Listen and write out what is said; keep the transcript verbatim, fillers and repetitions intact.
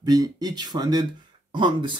being each funded on the